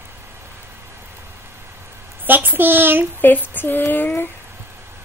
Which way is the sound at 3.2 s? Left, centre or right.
Left.